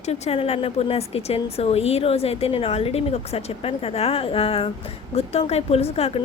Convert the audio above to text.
YouTube channel Annapurna's kitchen. So ఈ రోజు అయితే నేను ఆల్రెడీ మీకు ఒకసారి చెప్పాను కదా, గుత్తొంకాయ పులుసు కాకుండా.